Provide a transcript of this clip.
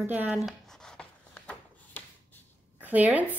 Dad. Clearance.